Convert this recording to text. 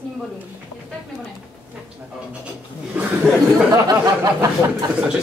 Bodům. Je to tak, nebo ne? Ne.